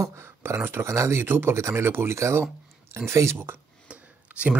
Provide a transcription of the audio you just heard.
Para nuestro canal de YouTube, porque también lo he publicado en Facebook. Simplemente.